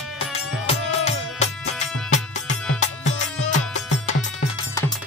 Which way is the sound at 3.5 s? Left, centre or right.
Left.